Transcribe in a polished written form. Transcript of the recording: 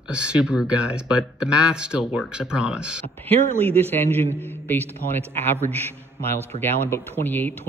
Subaru guys, but the math still works, I promise. Apparently this engine, based upon its average miles per gallon, about 28,